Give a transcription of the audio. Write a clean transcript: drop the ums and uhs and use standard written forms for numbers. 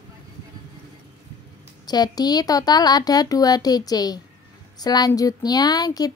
Jadi total ada 2 DC. Selanjutnya kita